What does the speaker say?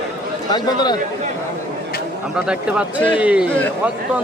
আমরা দেখতে পাচ্ছি অত্যন্ত।